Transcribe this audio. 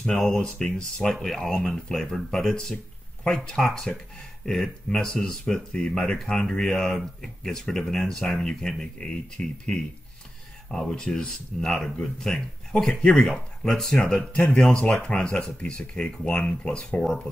Smell as being slightly almond flavored, but it's quite toxic. It messes with the mitochondria, it gets rid of an enzyme, and you can't make ATP, which is not a good thing. Okay, here we go. Let's, the 10 valence electrons, that's a piece of cake. 1 plus 4 plus